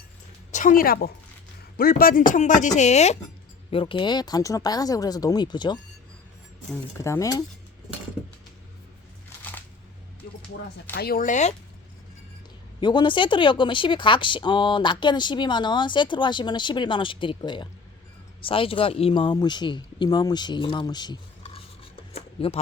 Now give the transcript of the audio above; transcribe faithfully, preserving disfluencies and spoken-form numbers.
청이라보. 물 빠진 청바지색. 요렇게 단추는 빨간색으로 해서 너무 이쁘죠? 음, 그 다음에 요거 보라색 바이올렛. 요거는 세트로 엮으면 십이 각, 어, 낱개는 십이만 원, 세트로 하시면 십일만 원씩 드릴 거예요. 사이즈가 이마무시, 이마무시, 이마무시. 이건.